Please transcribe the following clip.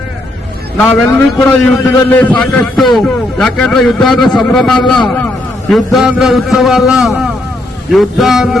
ನಾವೆಲ್ಲರೂ ಕೂಡ ಈ ಯುದ್ಧದಲ್ಲಿ ಸಾಕಷ್ಟು, ಯಾಕಂದ್ರೆ ಯುದ್ಧ ಅಂದ್ರೆ ಸಂಭ್ರಮ ಅಲ್ಲ, ಯುದ್ಧ ಅಂದ್ರೆ ಉತ್ಸವ ಅಲ್ಲ, ಯುದ್ಧ ಅಂದ್ರೆ.